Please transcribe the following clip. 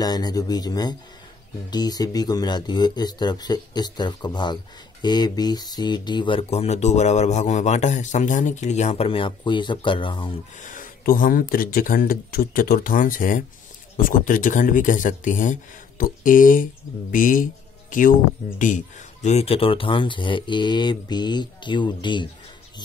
Line है जो बीच में डी से बी को मिलाती हुई इस तरफ से इस तरफ का भाग ABCD वर्ग को हमने दो बराबर भागों में बांटा है। समझाने के लिए यहाँ पर मैं आपको ये सब कर रहा हूँ। तो हम त्रिज्यखंड जो चतुर्थांश है उसको त्रिज्यखंड भी कह सकते हैं। तो ABQD जो ये चतुर्थांश है ABQD।